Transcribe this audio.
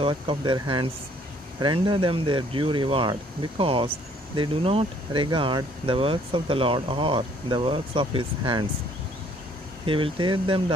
Work of their hands. Render them their due reward, because they do not regard the works of the Lord or the works of his hands. He will tear them